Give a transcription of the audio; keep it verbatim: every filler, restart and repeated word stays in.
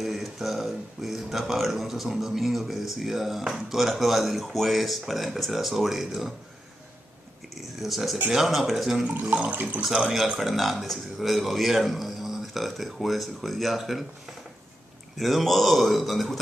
Esta etapa vergonzosa un domingo que decía todas las pruebas del juez para empezar a Sobrero. O sea, se plegaba una operación, digamos, que impulsaba Aníbal Fernández, el secretario de gobierno, digamos, donde estaba este juez, el juez Yagel, pero de un modo donde justamente